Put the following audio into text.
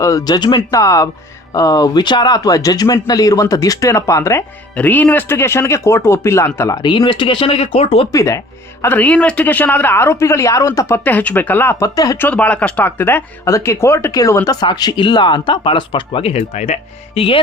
ಜಜ್ಮೆಂಟ್ನ ವಿಚಾರ ಅಥವಾ ಜಜ್ಮೆಂಟ್ನಲ್ಲಿ ಇರುವಂಥದ್ದು ಇಷ್ಟೇನಪ್ಪ ಅಂದರೆ, ರೀಇನ್ವೆಸ್ಟಿಗೇಷನ್ಗೆ ಕೋರ್ಟ್ ಒಪ್ಪಿಲ್ಲ ಅಂತಲ್ಲ, ರೀಇನ್ವೆಸ್ಟಿಗೇಷನ್ಗೆ ಕೋರ್ಟ್ ಒಪ್ಪಿದೆ. ಆದರೆ ರೀಇನ್ವೆಸ್ಟಿಗೇಷನ್ ಆದರೆ ಆರೋಪಿಗಳು ಯಾರು ಅಂತ ಪತ್ತೆ ಹಚ್ಚಬೇಕಲ್ಲ, ಆ ಪತ್ತೆ ಹಚ್ಚೋದು ಬಹಳ ಕಷ್ಟ ಆಗ್ತಿದೆ. ಅದಕ್ಕೆ ಕೋರ್ಟ್ ಕೇಳುವಂಥ ಸಾಕ್ಷಿ ಇಲ್ಲ ಅಂತ ಬಹಳ ಸ್ಪಷ್ಟವಾಗಿ ಹೇಳ್ತಾ ಇದೆ. ಈಗ.